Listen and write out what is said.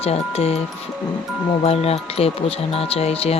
যাতে মোবাইল রাখলে বোঝা না যায় যে।